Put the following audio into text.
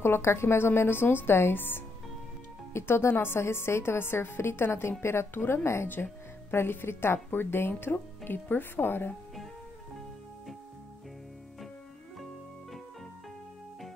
Colocar aqui mais ou menos uns 10. E toda a nossa receita vai ser frita na temperatura média, para ele fritar por dentro e por fora.